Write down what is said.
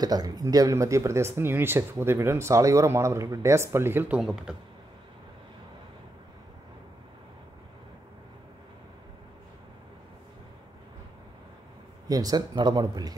இந்தியாவில் மத்திய பிரதேசத்தின் யூனிசெஃப் உதவியுடன் சாலையோர மாணவர்களுக்கு டேஸ் பள்ளிகள் துவங்கப்பட்டது. ஏன் சார்? நடமாடும் பள்ளிகள்.